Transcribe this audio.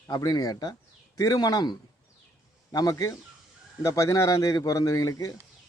அப்படின்னு கேட்டால், திருமணம் நமக்கு இந்த 16ஆம் தேதி பிறந்தவங்களுக்கு.